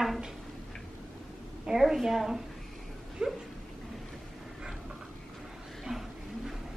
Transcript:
There we go.